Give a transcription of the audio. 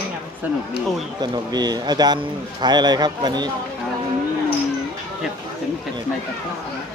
สนุกดี สนุกดี อาจารย์ขายอะไรครับวันนี้ วันนี้มีเห็ดเป็นเห็ดในตะกร้านะ